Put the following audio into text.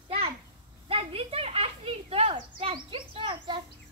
Dad, you can actually throw it. Dad, just throw it. Dad.